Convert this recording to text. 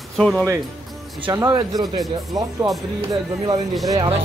Sono le 19:03 l'8 aprile 2023.